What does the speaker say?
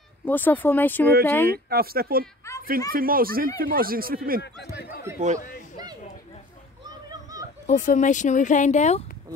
What's the formation we're playing? Alf, step on. Finn Miles is in. Finn Miles is in. Slip him in. Good boy. What formation are we playing, Dale?